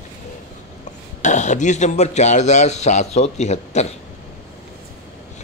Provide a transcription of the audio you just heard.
हदीस नंबर 4773।